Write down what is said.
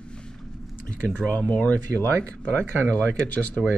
You can draw more if you like, but I kind of like it just the way